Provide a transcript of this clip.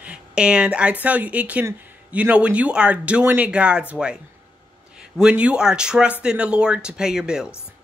And I tell you, it can, you know, when you are doing it God's way, when you are trusting the Lord to pay your bills.